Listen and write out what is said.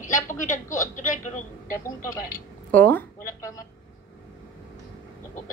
Napagod ko ato dai pero dabong pa ba? Oh? Wala pa. Dako.